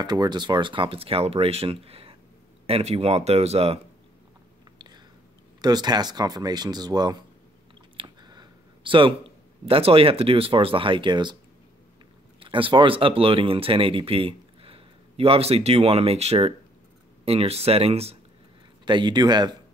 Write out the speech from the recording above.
Afterwards, as far as compass calibration, and if you want those task confirmations as well. So that's all you have to do as far as the height goes. As far as uploading in 1080p, you obviously do want to make sure in your settings that you do have